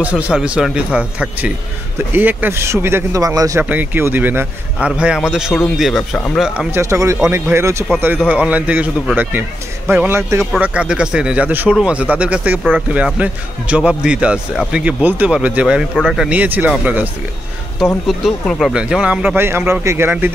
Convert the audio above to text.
বছর service warranty থাকছে। তো এই একটা সুবিধা কিন্তু বাংলাদেশে আপনাকে কেউ দিবে না। আর ভাই আমাদের শোরুম দিয়ে ব্যবসা, আমি চেষ্টা করি, অনেক ভাইয়েরা হচ্ছে প্রতারিত হয় অনলাইন থেকে শুধু প্রোডাক্ট নিয়ে। ভাই অনলাইন থেকে প্রোডাক্ট কাদের কাছ থেকে নেই? যাদের শোরুম আছে তাদের কাছ থেকে প্রোডাক্ট নেবে। আপনি জবাব দিতে আছে, আপনি কি বলতে পারবেন যে ভাই আমি প্রোডাক্টটা নিয়েছিলাম আপনার কাছ থেকে, তখন কিন্তু কোনো প্রবলেম। যেমন আমরা ভাই আমরা গ্যারান্টি।